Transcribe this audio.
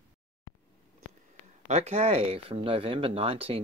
Okay, from November 19.